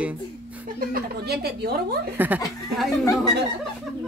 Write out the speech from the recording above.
Hasta con dientes de oro, vos. Ay, no.